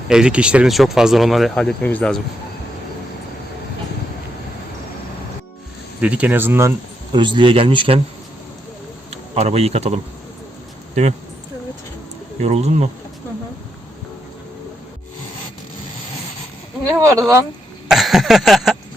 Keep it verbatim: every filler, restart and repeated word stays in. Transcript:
Evdeki işlerimiz çok fazla, onları halletmemiz lazım. Dedik en azından Özlü'ye gelmişken arabayı yıkatalım. Değil mi? Evet. Yoruldun mu? Hı hı. Ne var lan?